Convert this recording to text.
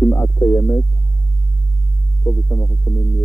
כמעט קיימת. פה ושם אנחנו שומעים.